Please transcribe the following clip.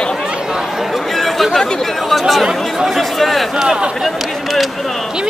넘기려고 한다, 넘기려고 한다. 넘기는 거 조심해. 그냥 넘기지 마, 영준아.